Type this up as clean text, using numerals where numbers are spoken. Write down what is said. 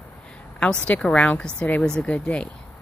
I'll stick around because today was a good day.